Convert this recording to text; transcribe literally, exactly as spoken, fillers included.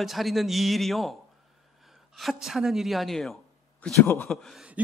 차리는 이 일이요, 하찮은 일이 아니에요. 그죠?